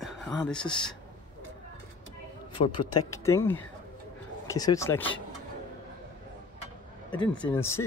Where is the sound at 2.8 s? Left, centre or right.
Left.